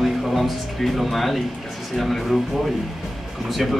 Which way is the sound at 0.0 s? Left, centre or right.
Centre.